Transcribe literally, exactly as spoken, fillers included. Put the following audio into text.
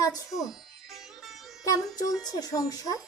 আছো? কেমন চলছে সংসার?